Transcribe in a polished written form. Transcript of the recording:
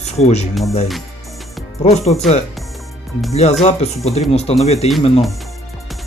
Схожі моделі. Просто це для запису потрібно встановити іменно.